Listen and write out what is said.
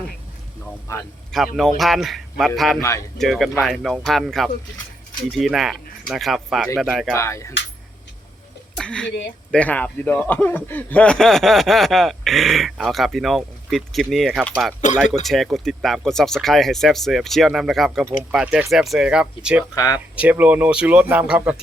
หนองพัน ครับหนองพันวัดพัน เจอกันใหม่หนองพันครับ EP หน้านะครับ ฝากได้ๆกัน นี่เด้ ได้หาบอยู่ดอก เอาครับพี่น้องปิดคลิปนี้ครับ ฝากกดไลค์กดแชร์กดติดตามกด Subscribe ให้แซบเสือเชียวนำนะครับกับผมป่าแจ็คแซบเสือครับเชฟ ครับ เชฟโลโนชูรสนำครับกับ